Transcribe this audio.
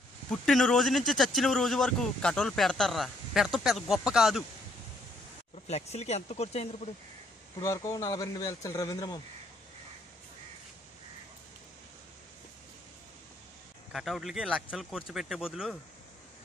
పుట్టిన రోజు నుంచి చచ్చిన రోజు వరకు కటౌట్లు పెడతారా? పెడతా పెద్ద గొప్ప కాదు. ఇప్పుడు ఫ్లెక్సీలకి ఎంత ఖర్చు అయింది? ఇప్పుడు వరకు 42,000 చిల్లర రవీంద్ర మామ. కటౌట్లకి లక్షలు ఖర్చు పెట్టే బదులు.